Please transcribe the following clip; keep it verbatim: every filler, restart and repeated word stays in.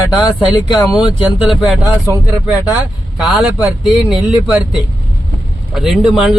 సలికాము, చింతలపేట, సుంకరపేట, కాలపర్తి, నెల్లిపర్తి రెండు మండలాలు.